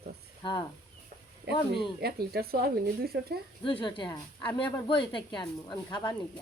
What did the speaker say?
হ্যাঁ, কমই। 1 লিটার সয়াবিনই 200 টাকা। 200 টাকা। আমি আবার বই থেকে আনবো, আমি খাবার নিকে।